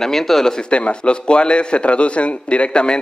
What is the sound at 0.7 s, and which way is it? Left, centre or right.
A man's voice, left.